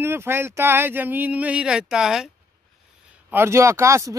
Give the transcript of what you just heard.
में फैलता है, ज़मीन में ही रहता है, और जो आकाश।